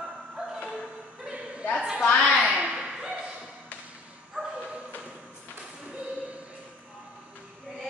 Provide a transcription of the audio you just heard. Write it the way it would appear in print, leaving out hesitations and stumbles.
Okay, come here. That's fine. Okay.